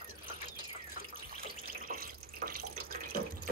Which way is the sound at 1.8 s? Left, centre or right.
Right.